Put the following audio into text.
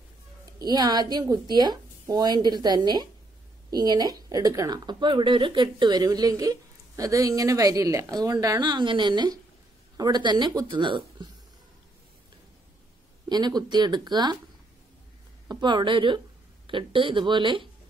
ഈ ആദ്യം കുത്തിയ പോയിന്റിൽ തന്നെ ഇങ്ങനെ എടുക്കണം. അപ്പോൾ ഇവിടെ ഒരു കെട്ട് വരും, ഇല്ലെങ്കിൽ അത് ഇങ്ങനെ വരില്ല. അതുകൊണ്ടാണ് അങ്ങനെ തന്നെ അവിടെ തന്നെ കുത്തുന്നത്. ഇങ്ങനെ കുത്തിയെടുക്കുക. അപ്പോൾ അവിടെ ഒരു കെട്ട് ഇതുപോലെ.